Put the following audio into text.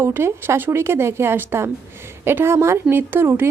উঠে শাশুড়িকে দেখে আসতাম। এটা আমার নিত্য রুটিন।